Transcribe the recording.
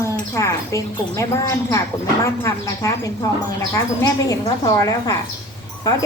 มือค่ะ เป็นกลุ่มแม่บ้านค่ะ กลุ่มแม่บ้านทำนะคะ เป็นทอมือนะคะ คุณแม่ไปเห็นก็ทอแล้วค่ะ เขาจะ